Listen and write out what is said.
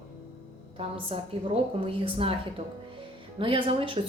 Там за півроку моїх знахідок. Ну, я залишу.